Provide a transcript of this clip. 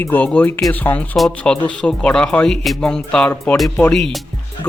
গগৈকে সংসদ সদস্য করা হয় এবং তার পরে পরই।